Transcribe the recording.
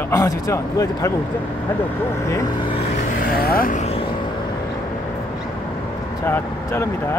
그렇죠? 누가 이제 밟아오죠? 밟았고, 오케이. 자, 자릅니다.